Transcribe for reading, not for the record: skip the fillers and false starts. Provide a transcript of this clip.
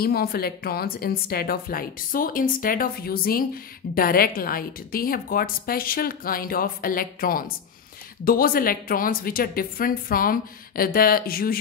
Of electrons instead of light. So instead of using direct light, they have got special kind of electrons. Those electrons which are different from the usual.